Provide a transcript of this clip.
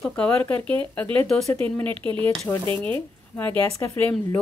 तो कवर करके अगले 2 से 3 मिनट के लिए छोड़ देंगे। हमारा गैस का फ्लेम लो।